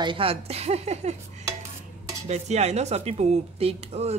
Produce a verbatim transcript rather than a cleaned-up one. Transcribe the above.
I had. But yeah, I know some people will think, oh,